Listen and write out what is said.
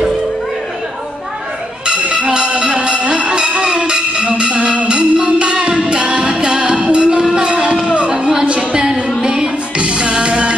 Rah, rah, ah, ah, Roma, Roma, ma, ga, ga, ooh la la. I want your bad romance. Rah, rah.